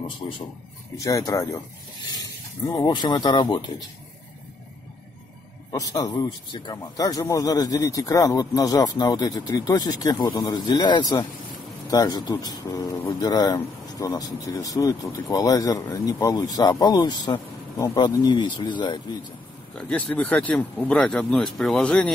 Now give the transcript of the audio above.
Услышал. Включает радио. Ну, в общем, это работает. Просто надо выучить все команды. Также можно разделить экран, вот нажав на вот эти три точечки, вот он разделяется. Также тут выбираем, что нас интересует. Вот эквалайзер не получится. А, получится. Но он, правда, не весь влезает, видите. Так, если мы хотим убрать одно из приложений,